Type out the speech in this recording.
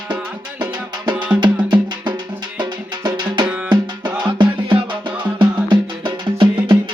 ఆకలి అవమానాలెదిరించి నిలిచెనట. ఆకలి అవమానాలెదిరించి.